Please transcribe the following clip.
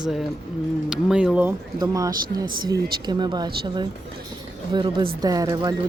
Мило домашнє, свічки ми бачили, вироби з дерева.